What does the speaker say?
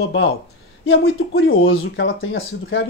Global. E é muito curioso que ela tenha sido realizada.